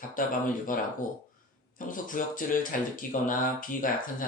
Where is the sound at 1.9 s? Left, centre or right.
Left.